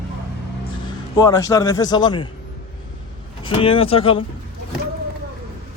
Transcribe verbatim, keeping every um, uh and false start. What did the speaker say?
Bu araçlar nefes alamıyor. Şunu yerine takalım.